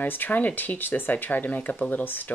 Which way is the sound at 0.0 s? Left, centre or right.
Left.